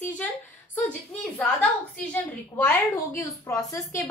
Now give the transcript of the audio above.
So जितनी ज्यादा oxygen required होगी उस प्रोसेस के।